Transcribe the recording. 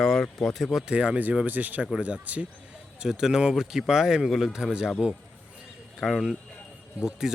যাওয়ার পথে পথে আমি যেভাবে চেষ্টা করে যাচ্ছি, চৈতন্য মহাপ্রভুর কৃপায় আমি গোলকধামে যাব। কারণ ভক্তি।